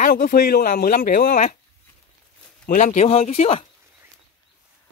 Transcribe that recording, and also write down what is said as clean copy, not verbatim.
Luôn cái phi luôn là 15 triệu các bạn. 15 triệu hơn chút xíu à.